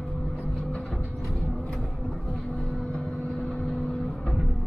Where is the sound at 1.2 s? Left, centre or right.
Centre.